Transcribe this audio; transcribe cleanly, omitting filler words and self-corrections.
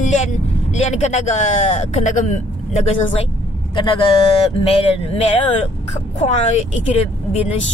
连跟那个是谁？跟那个没人况一个变成。